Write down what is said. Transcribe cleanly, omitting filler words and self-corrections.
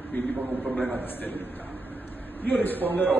Quindi come un problema di sterilità. Io risponderò.